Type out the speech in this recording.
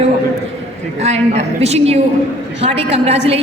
And wishing you hearty congratulations.